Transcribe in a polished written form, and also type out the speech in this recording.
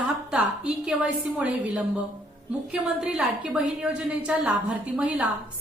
हप्ता eKYC मुळे विलंब. मुख्यमंत्री लाडकी बहीण योजनेच्या लाभार्थी महिला.